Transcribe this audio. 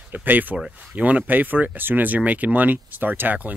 to pay for it. You want to pay for it? As soon as you're making money, start tackling.